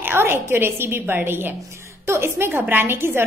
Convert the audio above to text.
और एक्यूरेसी भी बढ़ रही है। तो इसमें घबराने की जरूरत।